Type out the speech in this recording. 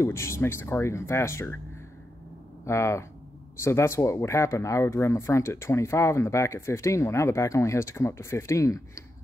Which just makes the car even faster. So that's what would happen. I would run the front at 25 and the back at 15. Well, now the back only has to come up to 15.